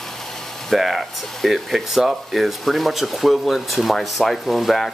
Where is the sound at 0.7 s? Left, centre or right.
Centre.